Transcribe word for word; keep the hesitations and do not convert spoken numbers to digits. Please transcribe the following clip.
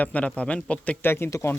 আপনারা পাবেন। প্রত্যেকটা কিন্তু।